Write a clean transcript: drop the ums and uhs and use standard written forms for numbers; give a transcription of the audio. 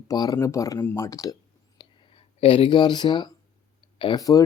പറഞ്ഞ് പറഞ്ഞ് മടുത്ത്. Eric Garcia effort.